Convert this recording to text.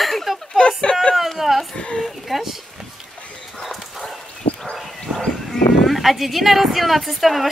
Bych to poslala zas. Ukaž. A dědina rozdílná cesta ve